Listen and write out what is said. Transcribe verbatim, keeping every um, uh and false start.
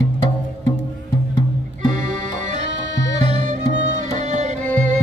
(no speech)